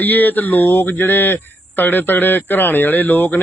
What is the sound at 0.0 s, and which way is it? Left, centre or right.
Speech, left.